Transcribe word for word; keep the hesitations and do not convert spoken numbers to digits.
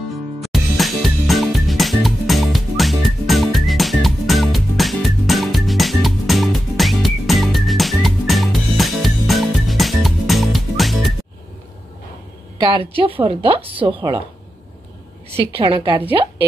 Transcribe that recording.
କାର୍ଯ୍ୟଫର୍ଦ୍ଦ ଷୋହଳ, ଶିକ୍ଷଣ କାର୍ଯ୍ୟ।